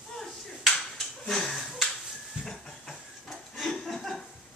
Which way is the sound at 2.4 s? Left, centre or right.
Centre.